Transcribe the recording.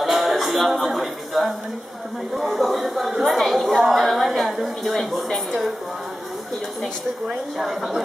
The one that video and sang. Video sang. Instagram.